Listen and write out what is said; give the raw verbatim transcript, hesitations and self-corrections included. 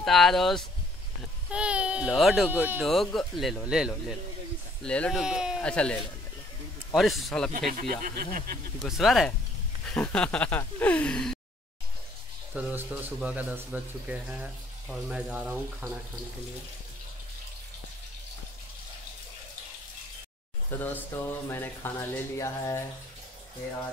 दोस्त लो डोगो डोगो ले लो ले लो ले लो ले लो डोगो, अच्छा ले लो ले लो। और इस साला फेंक दिया, गुस्सा है। तो दोस्तों सुबह का दस बज चुके हैं और मैं जा रहा हूँ खाना खाने के लिए। तो दोस्तों मैंने खाना ले लिया है। ये।